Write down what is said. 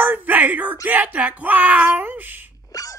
Vader, get the clowns!